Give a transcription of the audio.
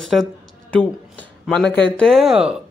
2 మనకైతే.